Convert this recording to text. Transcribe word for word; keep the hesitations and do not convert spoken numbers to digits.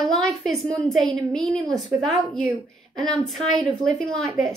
Life is mundane and meaningless without you, and I'm tired of living like this.